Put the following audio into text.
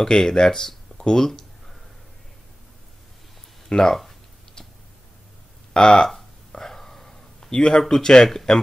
Okay, that's cool. Now you have to check.